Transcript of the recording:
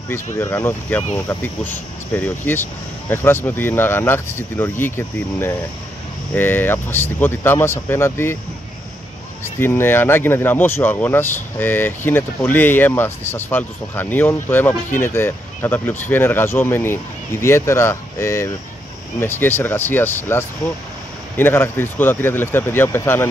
Που διοργανώθηκε από κατοίκους της περιοχής. Εκφράσαμε την αγανάκτηση, την οργή και την αποφασιστικότητά μας απέναντι στην ανάγκη να δυναμώσει ο αγώνας. Χύνεται πολύ αίμα στις ασφάλτους των Χανίων. Το αίμα που χύνεται κατά πλειοψηφία είναι εργαζόμενοι, ιδιαίτερα με σχέσεις εργασίας λάστιχο. Είναι χαρακτηριστικό τα τρία τελευταία παιδιά που πεθάνανε.